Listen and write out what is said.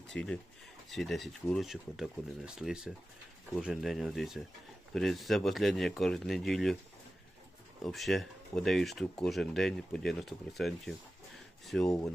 Цілі, всі 10 курочок, отак вони неслися. Кожен день, ось дивіться. Це останнє, як кажуть, неділю. Взагалі по 9 штук кожен день, по 90% всього вони.